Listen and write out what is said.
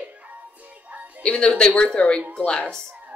Even though they were throwing glass.